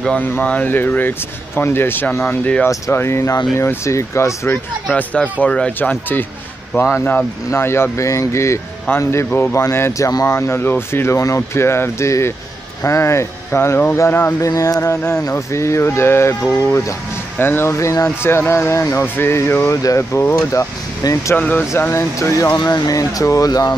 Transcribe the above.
On my lyrics, foundation on the Astral in a music street, Rastafari chanti, Wana Naya Bengi, Andi Bubanetti Amano lo filono piedi. Hey, calo carabiniere no figlio de puta, e lo finanziere no figlio de puta, intro lo salento io me minto la.